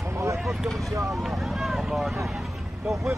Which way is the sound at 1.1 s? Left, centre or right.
Centre.